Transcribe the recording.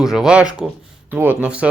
Дуже важко. От, но все.